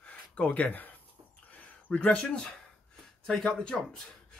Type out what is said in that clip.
Go again. Regressions, take out the jumps.